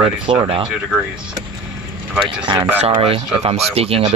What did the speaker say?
Florida. 72 degrees. And sorry if I'm speaking a bit.